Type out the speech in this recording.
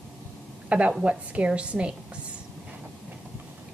About what scares snakes.